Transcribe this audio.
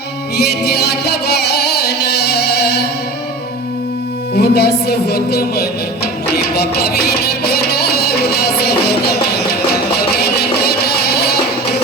येते आठवण, उदास होत मन, नाही बापा विन कोण. उदास होत मन, बापा विन कोण.